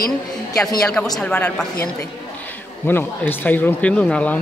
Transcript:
Que al fin y al cabo es salvar al paciente. Bueno, estáis rompiendo una lanza.